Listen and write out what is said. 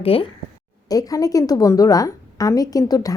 এখানে কিন্তু বন্ধুরা আমি কিন্তু